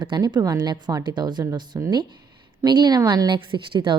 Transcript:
కానీ ఇప్పుడు 1,40,000 వస్తుంది. మిగిలిన 1,60,000.